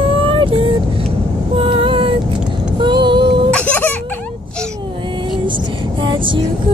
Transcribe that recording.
Garden walk, oh, joys that you.